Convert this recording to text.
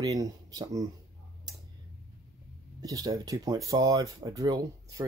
In something just over 2.5, a drill.